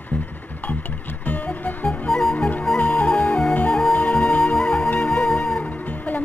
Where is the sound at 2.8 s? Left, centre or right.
Left.